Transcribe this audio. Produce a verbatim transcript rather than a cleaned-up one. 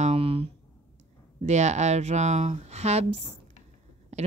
Um, there are uh, herbs. I